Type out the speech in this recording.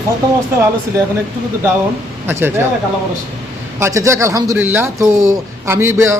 প্রথম অবস্থায় ভালো ছিল, এখন একটু কিন্তু ডাউন। আচ্ছা আচ্ছা। আল্লাহ ভরসা। আচ্ছা যাক, আলহামদুলিল্লাহ। তো আমি